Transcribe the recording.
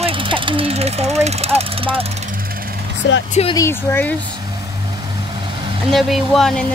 Won't be kept in these rows, they'll rake it up to about, so like two of these rows, and there'll be one in the